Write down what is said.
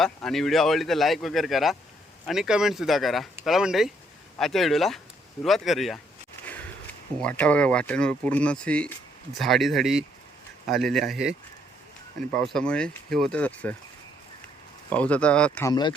आणि व्हिडिओ आवडली तर लाईक वगैरे करा आणि कमेंटसुद्धा करा. चला मंडळी, आजच्या व्हिडिओला सुरुवात करूया. वाटा बघा, वाट्यांवर पूर्ण अशी झाडी झाडी आलेली आहे आणि पावसामुळे हे होतच असतं. पाऊस आता थांबला.